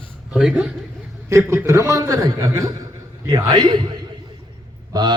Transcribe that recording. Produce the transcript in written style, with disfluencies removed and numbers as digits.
होय ग, हे कुत्र मांजर आहे का ग? ही आई.